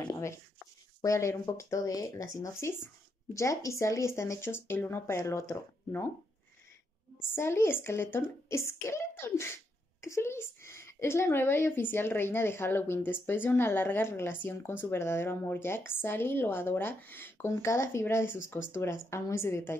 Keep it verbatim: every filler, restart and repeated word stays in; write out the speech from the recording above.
Bueno, a ver, voy a leer un poquito de la sinopsis. Jack y Sally están hechos el uno para el otro, ¿no? Sally Skeleton, Skeleton, ¡qué feliz! Es la nueva y oficial reina de Halloween. Después de una larga relación con su verdadero amor Jack, Sally lo adora con cada fibra de sus costuras. Amo ese detalle.